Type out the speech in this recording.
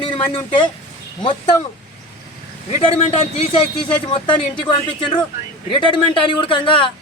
మంది ఉంటే మొత్తం రిటైర్మెంట్ అని తీసేసి మొత్తాన్ని ఇంటికి పంపించిండ్రు. రిటైర్మెంట్ అని ఉడకంగా.